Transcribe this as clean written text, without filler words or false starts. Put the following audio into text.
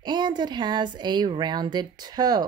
And it has a rounded toe.